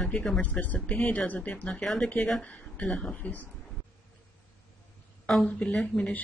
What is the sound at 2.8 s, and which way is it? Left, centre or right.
Speech, centre.